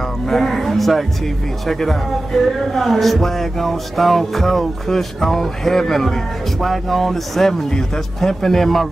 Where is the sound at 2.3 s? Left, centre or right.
Centre.